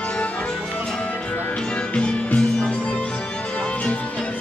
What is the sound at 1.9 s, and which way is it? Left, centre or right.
Music, left.